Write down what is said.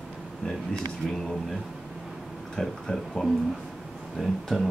Then this is ringworm. Then 它的光啊，then turn.